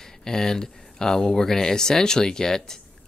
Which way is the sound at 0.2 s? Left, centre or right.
Centre.